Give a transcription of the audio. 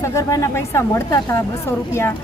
સગર્ભાના પૈસા મળતા હતા 200 રૂપિયા.